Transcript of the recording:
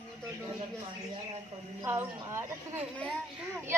हाँ मार।